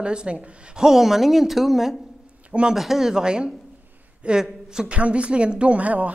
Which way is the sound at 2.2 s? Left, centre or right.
Right.